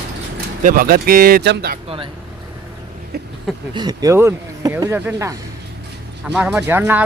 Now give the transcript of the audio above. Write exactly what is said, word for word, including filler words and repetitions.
તે ભગત કે ચમ તાકતો નહીં એવું ને? એવું જ હતું ને તાણ. અમારામાં ધ્યાન ના.